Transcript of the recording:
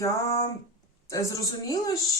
Я зрозуміла,